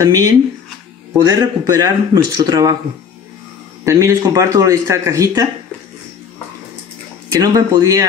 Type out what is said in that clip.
También poder recuperar nuestro trabajo. También les comparto esta cajita que no me podía.